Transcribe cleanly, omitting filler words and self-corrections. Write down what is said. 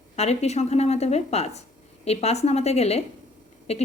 আরেকটি সংখ্যা নামাতে হবে 5। এই 5 নামাতে গেলে একটি